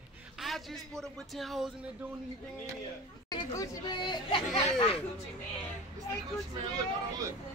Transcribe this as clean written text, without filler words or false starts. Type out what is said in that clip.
I just put up with 10 hoes in the Dooney van. Gucci man. Yeah. Gucci man. It's the Gucci man. Look, hold on, look.